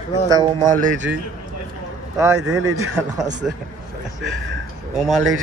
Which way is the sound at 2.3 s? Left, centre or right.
Right.